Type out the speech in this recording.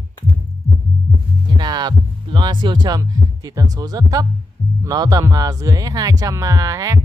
Như là loa siêu trầm thì tần số rất thấp, nó tầm dưới 200 Hz.